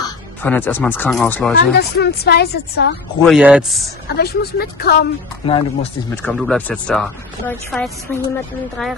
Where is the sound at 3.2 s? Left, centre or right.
Centre.